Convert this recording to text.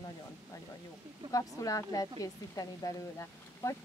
Nagyon-nagyon jó. Kapszulát lehet készíteni belőle, vagy